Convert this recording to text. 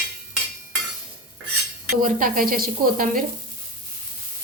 वर टाकायची अशी कोथिंबीर.